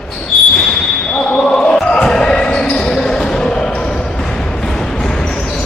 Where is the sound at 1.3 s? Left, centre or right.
Centre.